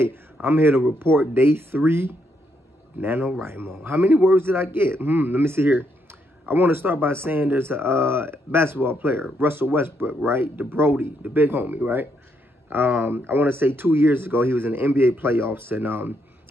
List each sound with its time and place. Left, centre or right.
0.0 s speech: right